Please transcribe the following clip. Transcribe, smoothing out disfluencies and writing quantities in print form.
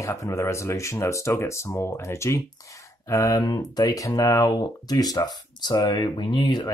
Happen with a resolution, they'll still get some more energy. They can now do stuff. So we knew that